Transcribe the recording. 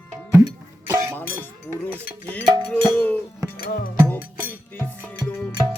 মানুষ পুরুষ কি প্রকৃতি ছিল।